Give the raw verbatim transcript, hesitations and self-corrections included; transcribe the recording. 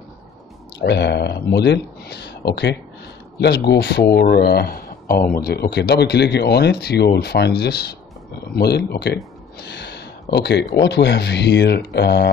uh, model. Okay, let's go for uh, our model. Okay, double clicking on it, you will find this model. Okay, okay, what we have here, uh,